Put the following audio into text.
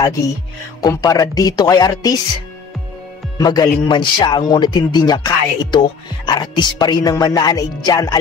Kumpara dito kay Artis. Magaling man siya, ngunit hindi niya kaya ito. Artis pa rin ang mananaig dyan.